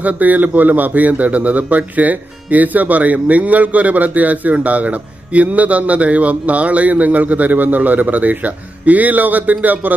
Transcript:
ആത്മഹത്യയിൽ പോലും അഭയം തേടുന്നത്. പക്ഷേ യേശു പറയും, നിങ്ങൾക്കൊരു പ്രത്യാശ ഉണ്ടാകണം. ഇന്ന് തന്ന ദൈവം നാളെയും നിങ്ങൾക്ക് തരുമെന്നുള്ള ഒരു പ്രതീക്ഷ. ഈ ലോകത്തിന്റെ അപ്പുറം.